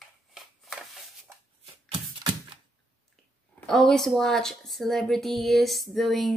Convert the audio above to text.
Always watch celebrities doing